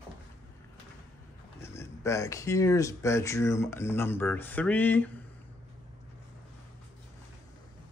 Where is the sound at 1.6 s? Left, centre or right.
Centre.